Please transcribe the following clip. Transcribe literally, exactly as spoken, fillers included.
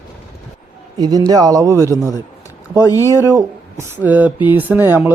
ഇതിന്റെ അളവ് വരുന്നത്. അപ്പോൾ ഈ ഒരു പീസിന് നമ്മൾ.